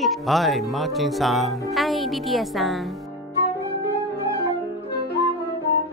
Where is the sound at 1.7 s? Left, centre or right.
Centre.